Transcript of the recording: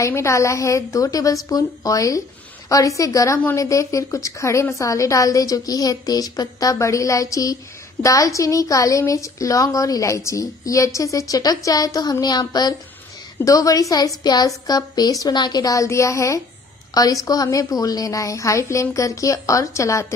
में डाला है 2 टेबलस्पून ऑयल और इसे गर्म होने दे। फिर कुछ खड़े मसाले डाल दे, जो कि है तेज पत्ता, बड़ी इलायची, दालचीनी, काली मिर्च, लौंग और इलायची। ये अच्छे से चटक जाए तो हमने यहाँ पर 2 बड़ी साइज प्याज का पेस्ट बना के डाल दिया है और इसको हमें भून लेना है हाई फ्लेम करके और चलाते।